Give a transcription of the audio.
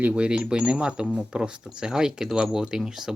Лівої різьби нема, тому просто це гайки, два болти між собою.